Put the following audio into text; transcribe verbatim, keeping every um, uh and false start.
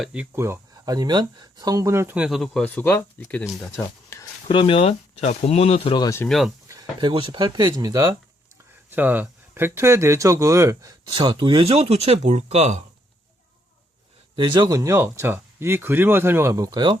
있고요. 아니면 성분을 통해서도 구할 수가 있게 됩니다. 자, 그러면 자, 본문으로 들어가시면 백오십팔 페이지입니다. 자, 벡터의 내적을, 자, 또 내적은 도대체 뭘까? 내적은요. 자, 이 그림을 설명해 볼까요?